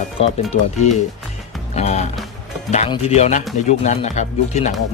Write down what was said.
ก็เป็นตัวที่ ดังทีเดียวนะในยุคนั้นนะครับ ยุคที่หนังออก